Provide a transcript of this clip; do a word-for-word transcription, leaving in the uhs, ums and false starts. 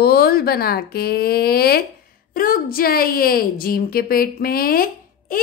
गोल बना के रुक जाइए। जीम के पेट में।